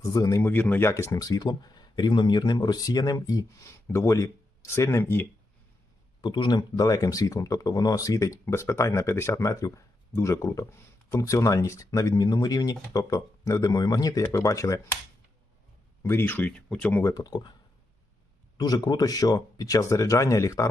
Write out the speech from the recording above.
З неймовірно якісним світлом, рівномірним, розсіяним і доволі сильним і потужним далеким світлом. Тобто воно світить без питань на 50 метрів, дуже круто. Функціональність на відмінному рівні, тобто неодимові магніти, як ви бачили, вирішують у цьому випадку. Дуже круто, що під час заряджання ліхтар